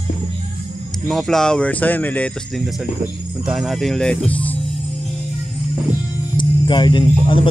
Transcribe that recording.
Yung mga flowers, ayun, may lettuce din doon sa likod. Puntahan natin yung lettuce. Garden. Ano ba?